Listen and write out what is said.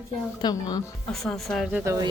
Tamam. Asansörde de.